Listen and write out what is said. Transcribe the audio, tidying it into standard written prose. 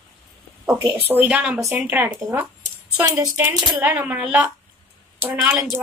Okay, so இதான் நம்ம சென்டராக எடுத்துக்கிறோம். ஸோ இந்த சென்டரில் நம்ம நல்லா ஒரு 4-5.